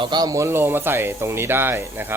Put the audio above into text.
เราก็เอาม้วนโลมาใส่ตรงนี้ได้นะครับ